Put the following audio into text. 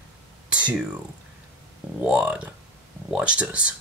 2, 1. Watch this.